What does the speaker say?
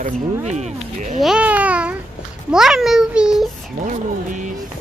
Movies. Yeah. Yeah. More movies. More movies.